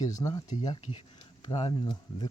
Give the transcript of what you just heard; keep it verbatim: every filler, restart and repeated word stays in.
Знати, як їх правильно.